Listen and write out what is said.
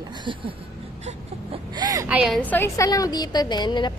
Ayun. So, isa lang dito din na.